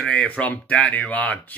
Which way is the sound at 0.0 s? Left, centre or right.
Left.